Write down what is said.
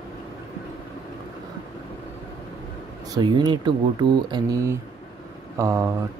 So you need to go to any